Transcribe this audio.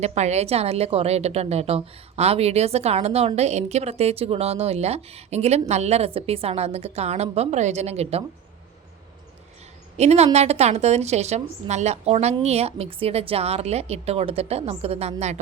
എന്റെ പഴയ ചാനലിൽ കുറേ ഇട്ടിട്ടുണ്ട് കേട്ടോ. ആ വീഡിയോസ് കാണുന്നതുകൊണ്ട് എനിക്ക് പ്രത്യേകിച്ച് ഗുണമൊന്നുമില്ല, എങ്കിലും നല്ല റെസിപ്പീസാണ്, അത് നിങ്ങൾക്ക് കാണുമ്പം പ്രയോജനം കിട്ടും. ഇനി നന്നായിട്ട് തണുത്തതിന് ശേഷം നല്ല ഉണങ്ങിയ മിക്സിയുടെ ജാറിൽ ഇട്ട് കൊടുത്തിട്ട് നമുക്കിത് നന്നായിട്ട്.